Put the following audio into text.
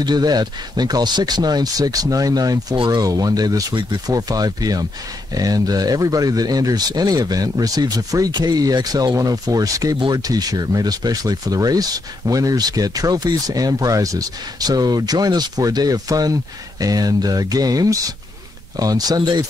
Do that, then call 696-9940 one day this week before 5 p.m. And everybody that enters any event receives a free KEXL 104 skateboard t-shirt made especially for the race. Winners get trophies and prizes. So join us for a day of fun and games on Sunday,